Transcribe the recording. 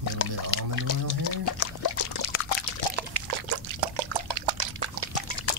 A little bit of almond oil here.